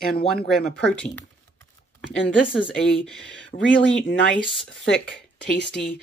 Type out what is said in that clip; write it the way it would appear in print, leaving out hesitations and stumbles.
and 1 gram of protein. And this is a really nice, thick, tasty